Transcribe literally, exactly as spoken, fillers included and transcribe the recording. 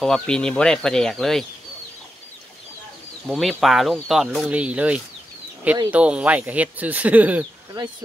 เพราะว่าปีนี้บ่ได้ปลาแดกเลย บ่มีปลาลงต้อนลงลีเลย เฮ็ดโต้งไว้ก็เฮ็ดซื่อ ๆ ก็เลย